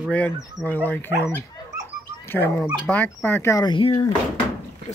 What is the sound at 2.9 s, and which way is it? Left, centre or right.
Speech, left.